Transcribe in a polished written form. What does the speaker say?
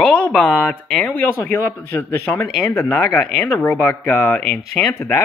Robot, and we also heal up the Shaman and the Naga and the Robot Enchanted. That